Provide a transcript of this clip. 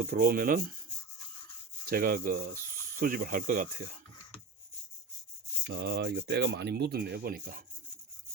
들어오면은 제가 그 수집을 할 것 같아요. 아, 이거 때가 많이 묻었네요, 보니까.